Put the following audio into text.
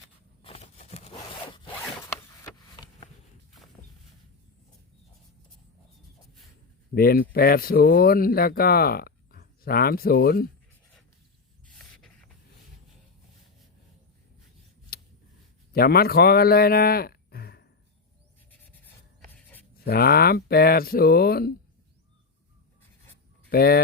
เด่น80แล้วก็30จะมัดคอกันเลยนะ380 8